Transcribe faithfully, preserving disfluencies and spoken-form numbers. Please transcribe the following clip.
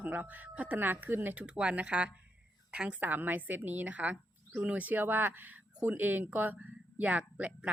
ของเราพัฒนาขึ้นในทุกๆวันนะคะ ทั้ง สาม mindset นี้นะคะครูนูเชื่อว่าคุณเองก็อยากปรับ